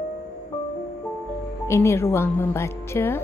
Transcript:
Ini ruang membaca.